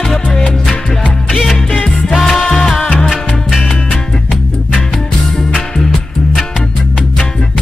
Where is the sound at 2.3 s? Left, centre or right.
Centre.